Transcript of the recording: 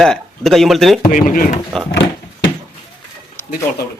ഇത് കഴിയുമ്പോഴത്തേന് കഴിയുമ്പോഴത്തേന് വരും. ആ. ഇത് ചോളത്തവിട്.